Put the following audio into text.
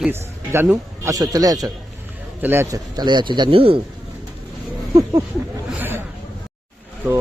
Please জানু আসো, চলে আসো, চলে আসো, চলে আসো জানু। তো।